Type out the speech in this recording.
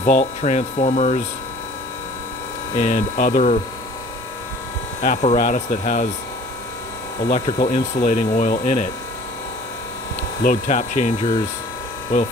Volt transformers and other apparatus that has electrical insulating oil in it. Load tap changers, oil.